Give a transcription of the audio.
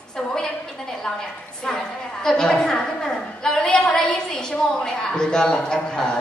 สมมติว่าอินเทอร์เน็ตเราเนี่ยเสียใช่ไหมคะ เกิดมีปัญหาขึ้นมา เราเรียกเขาได้ 24 ชั่วโมงเลยค่ะ บริการหลังการขาย